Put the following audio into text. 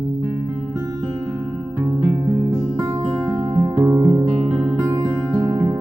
(no speech)